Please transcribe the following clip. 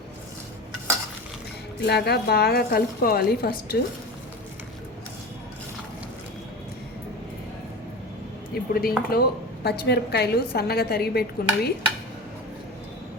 ఇలాగా బాగా కలుపుకోవాలి ఫస్ట్. ఇప్పుడు దీంట్లో పచ్చిమిరపకాయలు సన్నగా తరిగి పెట్టుకున్నవి.